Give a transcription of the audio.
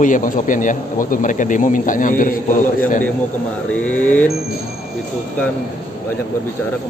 Ya Bang Sopian ya, waktu mereka demo mintanya hampir 10%. Kalau yang demo kemarin itu kan banyak berbicara.